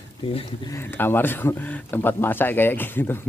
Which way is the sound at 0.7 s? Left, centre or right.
Centre.